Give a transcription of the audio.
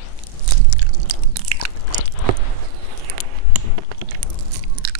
(no speech)